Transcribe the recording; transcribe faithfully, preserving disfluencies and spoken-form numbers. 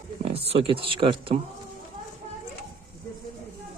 Evet, soketi çıkarttım.